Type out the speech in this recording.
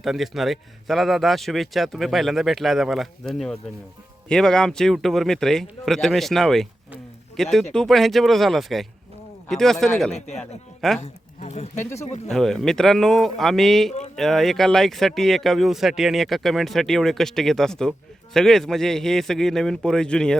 दिसणार आहे. चला दादा, शुभेच्छा. तुम्ही पहिल्यांदा भेटला आज आम्हाला. धन्यवाद, धन्यवाद. हे बघा, आमचे युट्यूबर मित्र आहे, प्रथमेश नाव आहे. की तू पण ह्यांच्याबरोबर झालास काय? किती वाजता निघाला? हा, होय. मित्रांनो, आम्ही एका लाईकसाठी, एका व्ह्यूसाठी आणि एका कमेंटसाठी एवढे कष्ट घेत असतो सगळेच. म्हणजे हे सगळी नवीन पोरं, ज्युनियर.